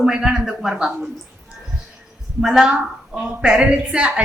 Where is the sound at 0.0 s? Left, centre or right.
Centre.